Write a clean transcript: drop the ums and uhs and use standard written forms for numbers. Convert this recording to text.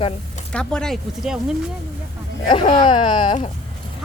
ก่อน กลับบ่ได้กูสิได้เอาเงินเมียอยู่อย่าไป เออ